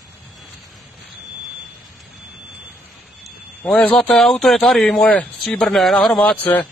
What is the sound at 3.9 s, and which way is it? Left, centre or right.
Speech, centre.